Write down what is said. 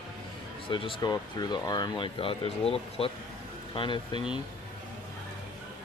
So they just go up through the arm like that. There's a little clip kind of thingy.